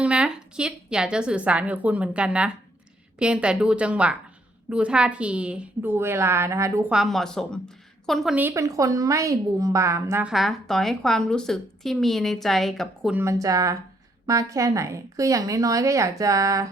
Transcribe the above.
นะ คิดอยากจะสื่อสารกับคุณเหมือนกันนะ เพียงแต่ดูจังหวะ ดูท่าที ดูเวลานะคะ ดูความเหมาะสม คนคนนี้เป็นคนไม่บูมบามนะคะ ต่อให้ความรู้สึกที่มีในใจกับคุณมันจะมากแค่ไหน คืออย่างน้อยๆก็อยากจะ